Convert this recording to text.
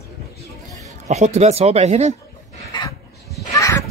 أحط بقى صوابعي هنا.